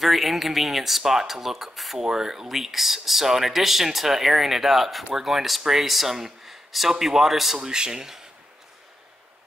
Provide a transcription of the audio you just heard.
Very inconvenient spot to look for leaks. So in addition to airing it up, we're going to spray some soapy water solution.